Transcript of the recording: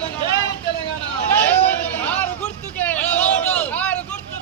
జై తెలంగాణ. కారు గుర్తుకే, కారు గుర్తు.